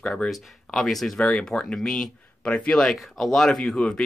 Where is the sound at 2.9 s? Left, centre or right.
Centre.